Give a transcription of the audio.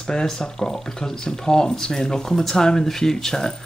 Space I've got, because it's important to me, and there'll come a time in the future.